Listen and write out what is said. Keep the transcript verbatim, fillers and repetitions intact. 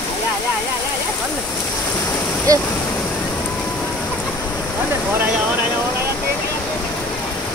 आया आया आया आया आया। और आया और आया और आया, तेज आया।